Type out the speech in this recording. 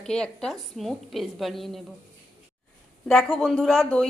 একটা smooth paste বানিয়ে নেব। দেখো বন্ধুরা, দই।